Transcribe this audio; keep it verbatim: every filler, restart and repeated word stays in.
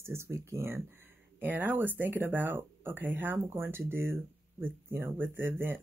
This weekend. And I was thinking about, okay, how I'm going to do with, you know, with the event.